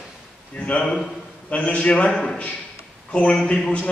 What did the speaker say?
You know, then there's your language, calling people's